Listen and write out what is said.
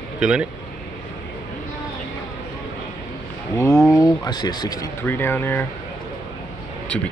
Feeling it? Ooh, I see a 63 down there. To be